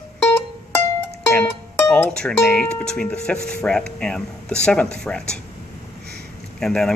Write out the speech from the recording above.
And alternate between the 5th fret and the 7th fret. And then I'm